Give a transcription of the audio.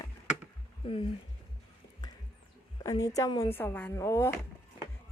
อันนี้เจ้ามนต์สวรรค์โอ้